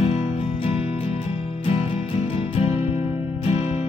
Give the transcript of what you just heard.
(no speech)